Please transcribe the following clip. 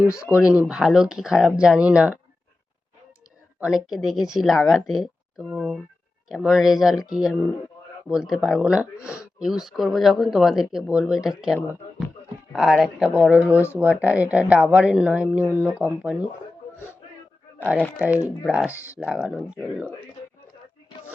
Use করিনি, ভালো কি খারাপ জানি না। অনেককে দেখেছি লাগাতে, তো কেমন রেজাল্ট কি আমি বলতে পারবো না। ইউজ করবো যখন তোমাদেরকে বলবো এটা কেমন। আর একটা বড় রোজ ওয়াটার, এটা ডাবরের নয়, এমনি অন্য কোম্পানি। আর একটা এই ব্রাশ লাগানোর জন্য।